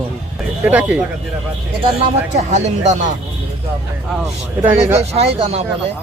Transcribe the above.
এটা কি? এটার নাম হচ্ছে হালিম দানা। এটা কি শাহি দানা বলে।